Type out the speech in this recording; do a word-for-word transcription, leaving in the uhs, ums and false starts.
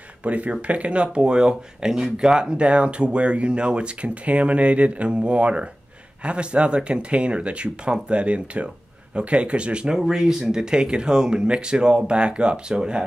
But if you're picking up oil and you've gotten down to where you know it's contaminated in water, have another container that you pump that into, okay? 'Cause there's no reason to take it home and mix it all back up so it has.